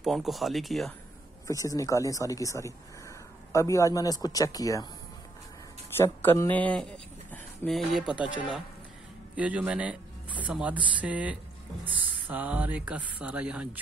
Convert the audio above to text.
Pond को खाली किया, फिशेज निकाली सारी की सारी। अभी आज मैंने इसको चेक किया है। चेक करने में ये पता चला, ये जो मैंने समाध से सारे का सारा यहाँ।